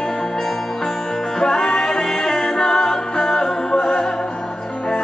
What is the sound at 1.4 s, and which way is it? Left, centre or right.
Music, left.